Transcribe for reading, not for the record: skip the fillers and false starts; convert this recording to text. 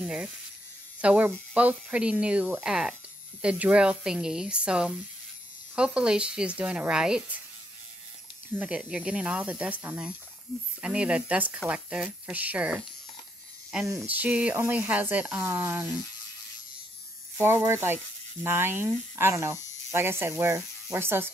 So we're both pretty new at the drill thingy. So hopefully she's doing it right. Look at, you're getting all the dust on there. I need a dust collector for sure. And she only has it on forward like 9. I don't know. Like I said, we're so